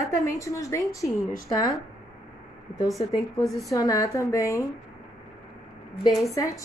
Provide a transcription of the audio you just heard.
Exatamente nos dentinhos, tá? Então, você tem que posicionar também bem certinho.